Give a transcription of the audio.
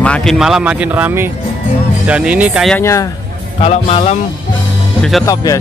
Makin malam makin rame. Dan ini kayaknya kalau malam bisa top ya.